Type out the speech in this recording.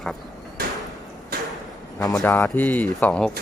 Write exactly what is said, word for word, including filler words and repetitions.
ครับ ธรรมดาที่ สองหก